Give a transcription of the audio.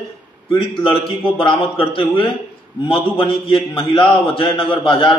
पीड़ित लड़की को बरामद करते हुए मधुबनी की एक महिला व जयनगर बाजार।